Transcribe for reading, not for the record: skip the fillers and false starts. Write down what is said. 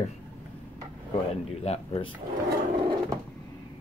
Go ahead and do that first.